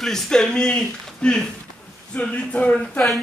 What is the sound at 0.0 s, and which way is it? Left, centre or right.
Speech, centre.